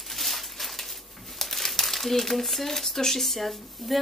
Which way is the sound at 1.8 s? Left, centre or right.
Centre.